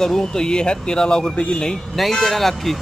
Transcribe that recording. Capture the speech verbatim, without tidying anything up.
करूं तो ये है तेरह लाख रुपए की नई। नहीं तेरह लाख की।